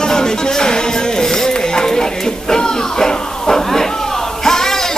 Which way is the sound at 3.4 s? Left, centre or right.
Centre.